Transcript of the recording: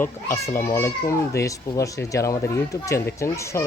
আসসালামু আলাইকুম। দেশ প্রবাসে যারা আমাদের ইউটিউব চ্যানেল দেখছেন।